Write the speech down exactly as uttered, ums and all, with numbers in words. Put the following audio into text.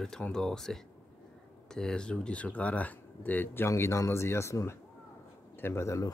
통도 세 테 주디 수가라 데 장기 나나지 야스누라 템바달로.